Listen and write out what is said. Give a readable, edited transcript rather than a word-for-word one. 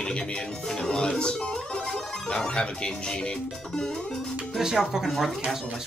To give me infinite lives. I don't have a Game Genie. I'm gonna see how fucking hard the castle is. I